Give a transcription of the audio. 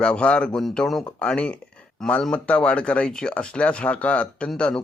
व्यवहार, गुंतवणूक आणि मालमत्ता वाढ करायची असल्यास हा काळ अत्यंत.